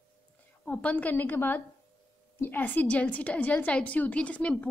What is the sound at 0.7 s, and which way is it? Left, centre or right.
A woman's voice, centre.